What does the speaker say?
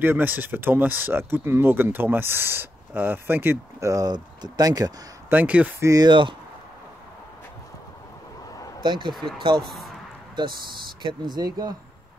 Video message for Thomas. Guten Morgen, Thomas. Thank you. Danke. Danke für Kauf des Kettensäge.